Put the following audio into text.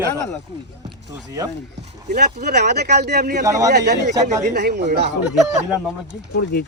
તું C M? પેલા તું તો રહેવા દે, કાલ દે એમની 2000ની એક લીધી નહીં મોયડા. દિલા નામ લખજી. કોણ જીત?